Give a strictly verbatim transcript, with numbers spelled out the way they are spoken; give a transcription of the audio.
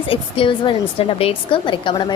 Exclusive and instant அப்டேட்ஸ்க்கு மறக்காம நம்ம.